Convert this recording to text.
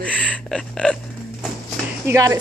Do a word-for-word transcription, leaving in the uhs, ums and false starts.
You got it.